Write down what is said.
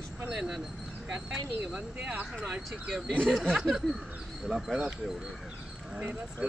Wish பண்ணேன் நான். கட்டாயம் நீங்க வந்தே ஆகணும் ஆட்சிக்கு அப்படின்னு. இதெல்லாம் பேராசிரியர். பேராசிரியர்.